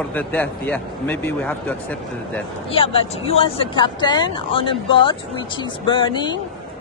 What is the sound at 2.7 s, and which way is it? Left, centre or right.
Speech, centre.